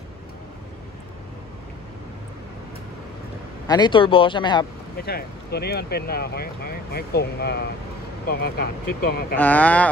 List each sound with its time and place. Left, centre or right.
3.6 s speech: centre
4.9 s speech: left
9.4 s speech: centre